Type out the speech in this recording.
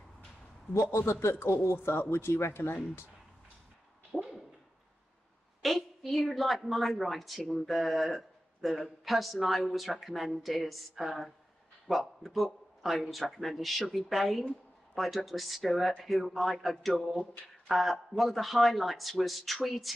What other book or author would you recommend? Ooh. If you like my writing, the person I always recommend is, well, the book I always recommend is Shuggie Bain by Douglas Stewart, who I adore. One of the highlights was tweeting.